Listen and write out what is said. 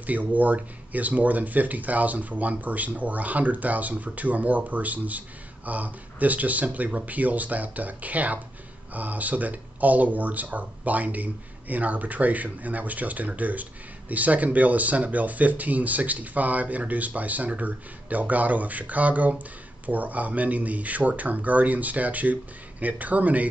The award is more than $50,000 for one person or $100,000 for two or more persons. This just simply repeals that cap so that all awards are binding in arbitration, and that was just introduced. The second bill is Senate Bill 1565, introduced by Senator Delgado of Chicago for amending the short-term guardian statute, and it terminates